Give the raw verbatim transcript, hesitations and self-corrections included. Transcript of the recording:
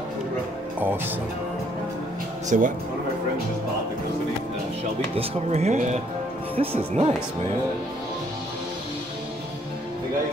Awesome. So what? One of my friends just bought the company, uh, Shelby. This one right here? Yeah. This is nice, man. The guy.